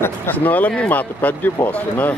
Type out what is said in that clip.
Senão ela me mata, pede divórcio, né?